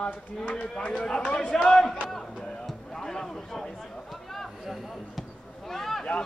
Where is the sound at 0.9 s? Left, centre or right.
Left.